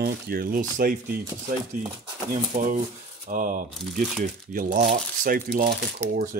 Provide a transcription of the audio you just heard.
Your little safety info. You get your lock, safety lock, of course.